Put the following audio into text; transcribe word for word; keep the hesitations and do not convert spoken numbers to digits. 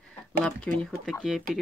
Лапки у них вот такие.